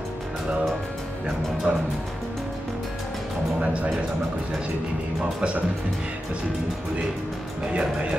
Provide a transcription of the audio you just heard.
Kalau yang nonton omongan saya sama Gus Yasin ini mau pesan ke sini boleh bayar-bayar.